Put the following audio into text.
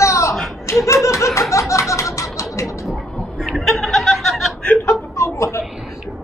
它不动了。